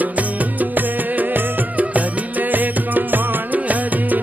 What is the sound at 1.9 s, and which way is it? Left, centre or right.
Music, right.